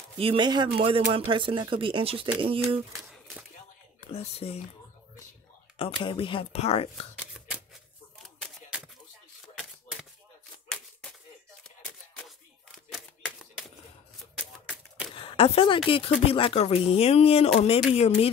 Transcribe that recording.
You may have more than one person that could be interested in you. Let's see. Okay, we have park. I feel like it could be like a reunion, or maybe you're meeting.